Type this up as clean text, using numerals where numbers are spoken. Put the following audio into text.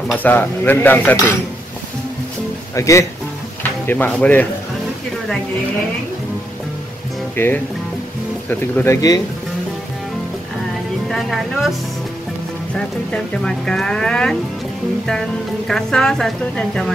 Masak rendang sate. Okey. Okey mak, apa dia? 1 kilo daging. Okey. 1 kilo daging. Jintan halus 1 camca makan. Jintan kasar 1 camca.